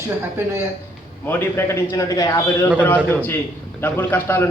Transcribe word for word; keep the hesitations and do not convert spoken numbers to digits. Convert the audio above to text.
Happy New Year. Modi ప్రకటించినట్టుగా యాభై రోజుల తర్వాత నుంచి డబ్బులు కష్టాలు.